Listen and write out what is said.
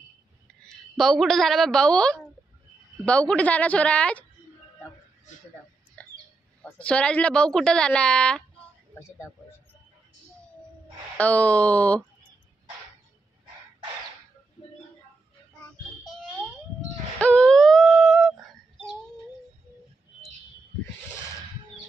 भाऊ कुठं झाला बा? भाऊ, भाऊ कुठे झाला स्वराज? स्वराजला भाऊ कुठं झाला? ओ.